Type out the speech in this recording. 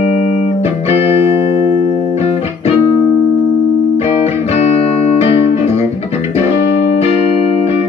(no speech)